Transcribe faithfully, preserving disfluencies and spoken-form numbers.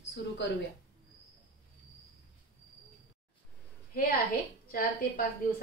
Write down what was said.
सुरू करूया. हे आहे चार ते पाच दिवस.